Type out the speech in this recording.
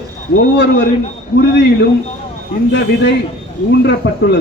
ஒவ்வொருவரின் குருதியிலும் இந்த விதை ஊன்றப்பட்டுள்ளது.